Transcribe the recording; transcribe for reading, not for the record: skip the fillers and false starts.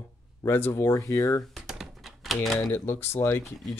reservoir here, and it looks like you